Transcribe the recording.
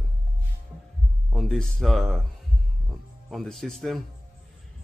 On the system.